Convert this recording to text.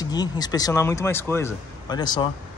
Consegui inspecionar muito mais coisa. Olha só.